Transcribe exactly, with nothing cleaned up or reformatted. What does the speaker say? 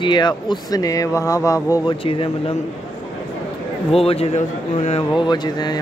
किया उसने वहाँ वहाँ वो वो चीज़ें, मतलब वो वो चीज़ें, वो वो चीज़ें।